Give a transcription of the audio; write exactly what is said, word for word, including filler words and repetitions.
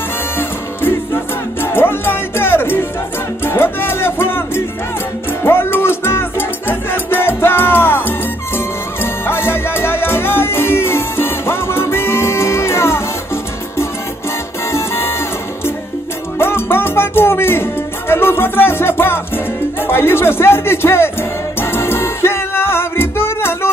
O lighter, o telefòn, o luz, teta. Ay, ay, ay, ay, ay, ay, mamma mia. Bam, bam, bam, gumi, el luz trece paz, país es service. Que la abritura.